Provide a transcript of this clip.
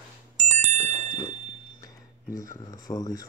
Okay, look. Focus.